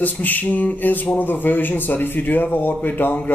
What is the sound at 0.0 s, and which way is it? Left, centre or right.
Speech, left.